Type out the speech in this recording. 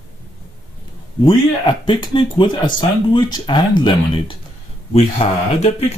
We a picnic with a sandwich and lemonade. We had a picnic.